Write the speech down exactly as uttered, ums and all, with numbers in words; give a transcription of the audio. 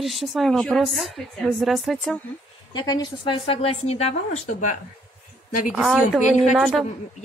Решу с вами вопрос. Здравствуйте. Здравствуйте. Я, конечно, свое согласие не давала, чтобы на видеосъемку. Я не А этого не надо. хочу, Чтобы.